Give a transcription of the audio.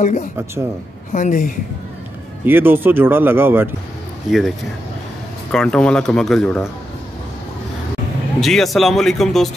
अच्छा। हाँ जी। ये दोस्तों जोड़ा लगा हुआ है, ये देखें कांटों वाला कमगर जोड़ा। जी अस्सलाम वालेकुम दोस्तों।